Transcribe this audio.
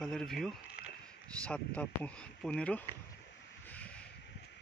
সকালের ভিউ 7:15।